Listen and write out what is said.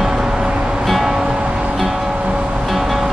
(no speech)